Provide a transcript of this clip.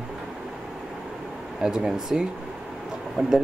As you can see, but there